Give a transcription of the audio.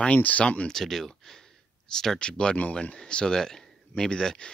Find something to do. Start your blood moving so that maybe the